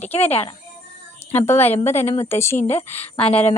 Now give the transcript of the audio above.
വരികയാണ്. അപ്പോൾ വരുമ്പോൾ തന്നെ മുത്തശ്ശിയുണ്ട്, മനോരമ.